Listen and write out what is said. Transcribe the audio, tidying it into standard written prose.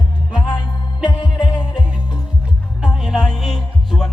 ลายเด้เด้เด้ ได้ไหลส่วน